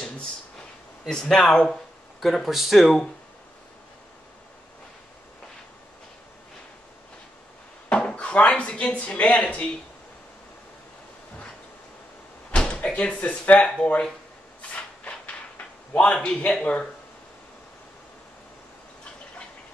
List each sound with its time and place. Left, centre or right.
1.0 s speech: centre
2.1 s speech: centre
7.9 s a sound: centre
12.4 s door: centre
13.7 s speech: centre
14.7 s a sound: centre
15.5 s speech: left